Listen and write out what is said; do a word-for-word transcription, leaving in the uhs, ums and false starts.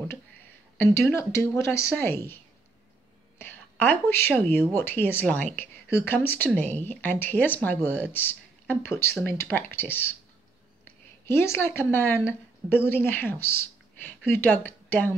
And do not do what I say? I will show you what he is like who comes to me and hears my words and puts them into practice. He is like a man building a house who dug down